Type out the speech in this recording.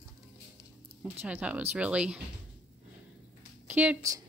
which I thought was really cute.